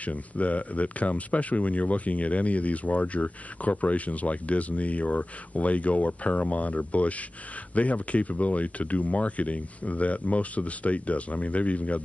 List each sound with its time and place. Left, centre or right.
0.0 s speech: left